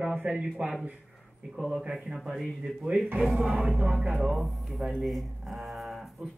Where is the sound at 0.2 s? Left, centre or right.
Right.